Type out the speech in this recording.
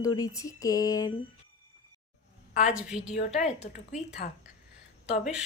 Tandoori chicken. আজ ভিডিওটা এতটুকুই থাক, তবে।